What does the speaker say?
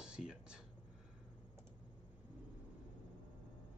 See it.